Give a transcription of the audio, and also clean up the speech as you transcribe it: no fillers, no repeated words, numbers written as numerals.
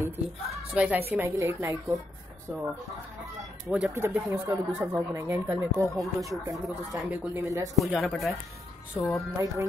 थी। So guys, I see Maggi late night को। सो वो जब की जब देखेंगे उसका भी दूसरा व्लॉग बनाएंगे। एंड कल मेरे को home tour shoot करना, because उस टाइम बिल्कुल नहीं मिल रहा है, स्कूल जाना पड़ रहा है। सो अब नाइट।